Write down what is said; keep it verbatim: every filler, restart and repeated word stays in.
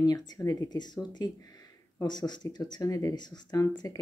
Rigenerazione dei tessuti o sostituzione delle sostanze che.